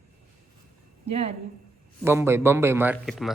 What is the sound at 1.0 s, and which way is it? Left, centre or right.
Speech, centre.